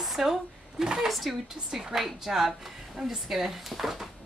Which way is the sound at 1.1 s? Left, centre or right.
Centre.